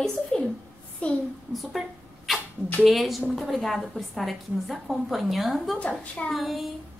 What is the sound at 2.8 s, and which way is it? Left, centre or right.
A woman's voice, centre.